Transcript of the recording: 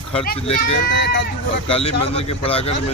खर्च लेके और काली मंदिर के प्रांगण में।